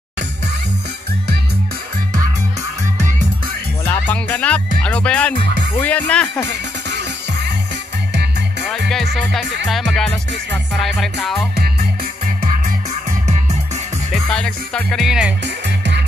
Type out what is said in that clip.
Wala pang ganap. Ano ba yan? Uwian na! Alright guys, so time check tayo. Mag-alas 10. Marami pa rin tao. Late tayo nag-start kanina eh.